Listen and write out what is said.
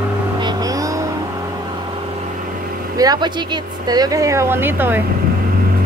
Mira pues, chiquis, te digo que se ve bonito, ve.